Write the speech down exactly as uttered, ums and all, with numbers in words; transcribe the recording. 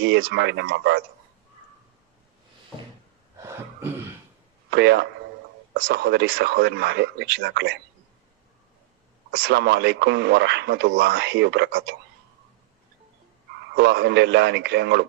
അജ്മഈൻ, അമ്മാ ബഅദ്. പ്രിയ സഹോദരി സഹോദരന്മാരെ, രക്ഷിതാക്കളെ, അസ്സലാമു അലൈക്കും വറഹ്മത്തുള്ളാഹി വബറകാതുഹു. അള്ളാഹുവിന്റെ എല്ലാ അനുഗ്രഹങ്ങളും.